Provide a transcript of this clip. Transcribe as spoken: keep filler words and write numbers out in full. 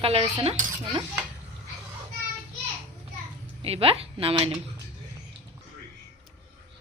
Colour আছে না না? এবার নামাই নেব।